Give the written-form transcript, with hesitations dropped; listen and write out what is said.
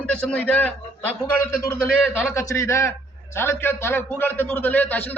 Station ಇದೆ, ಕೂಗಳತೆ ದೂರದಲ್ಲಿ ತಾಲೂಕು ಕಚೇರಿ ಇದೆ. ಚಾಲುಕ್ಯ ತಾಲೂಕು ಕೂಗಳತೆ ದೂರದಲ್ಲಿ ತಹಶೀಲ್ದಾರ್.